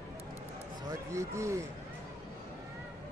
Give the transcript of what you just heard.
Saat 7.